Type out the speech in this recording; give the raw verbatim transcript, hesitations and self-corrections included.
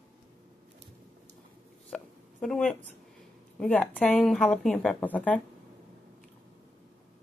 So, for the wimps, we got tame jalapeno peppers, okay?